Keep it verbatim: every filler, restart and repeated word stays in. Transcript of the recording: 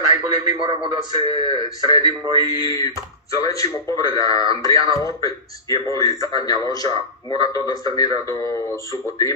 Najbolje mi moramo da se sredimo i zalečimo povreda. Andrijana opet je boli zadnja loža, mora to da sanira do subote.